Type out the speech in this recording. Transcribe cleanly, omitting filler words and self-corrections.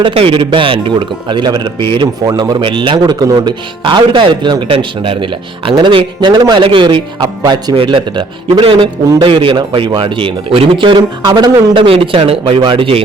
കയ്യിലൊരു ബാൻഡ് കൊടുക്കും. അതിൽ അവരുടെ പേരും ഫോൺ നമ്പറും എല്ലാം കൊടുക്കുന്നതുകൊണ്ട് ആ ഒരു കാര്യത്തിൽ നമുക്ക് ടെൻഷൻ ഉണ്ടായിരുന്നില്ല. അങ്ങനെ ഞങ്ങൾ മല കയറി അപ്പാച്ചിമേടിലെത്തിട്ട് ഇവിടെയാണ് ഉണ്ട എറിയണ വഴിപാട് ചെയ്യുന്നത്. ഒരുമിക്കവരും അവിടെ നിന്ന് ഉണ്ട മേടിച്ചാണ് വഴിപാട് ചെയ്യുന്നത്.